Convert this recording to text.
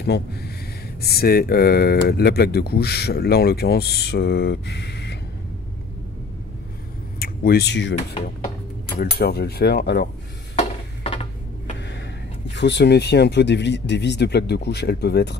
C'est la plaque de couche. Là en l'occurrence, oui, si, je vais le faire. Je vais le faire, je vais le faire. Alors, il faut se méfier un peu des vis de plaque de couche. Elles peuvent être